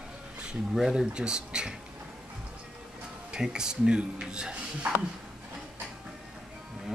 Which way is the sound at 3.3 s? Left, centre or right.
Centre.